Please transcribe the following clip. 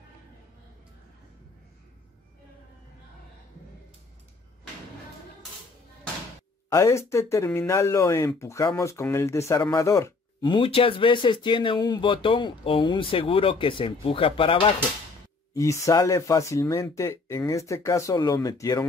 A este terminal lo empujamos con el desarmador. Muchas veces tiene un botón o un seguro que se empuja para abajo y sale fácilmente. En este caso lo metieron.